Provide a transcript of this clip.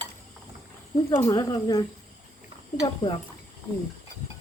นี่จะหอยครับไง นี่จะเปลือก